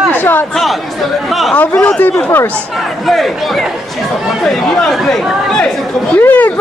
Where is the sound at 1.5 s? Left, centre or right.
Centre.